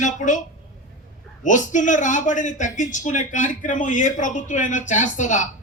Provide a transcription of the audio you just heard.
వస్తున్న రాబడిని తగ్గించుకునే కార్యక్రమం ఏ ప్రభుత్వం అయినా చేస్తుందా?